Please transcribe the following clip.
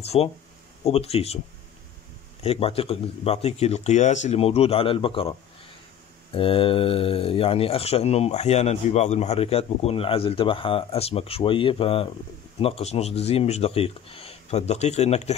وبتقيسه هيك، بعطيك القياس اللي موجود على البكرة. يعني أخشى انه أحيانا في بعض المحركات بكون العازل تبعها اسمك شوية، فتنقص نص دزيم مش دقيق. فالدقيق انك.